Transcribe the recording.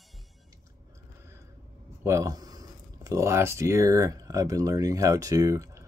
Well, for the last year, I've been learning how to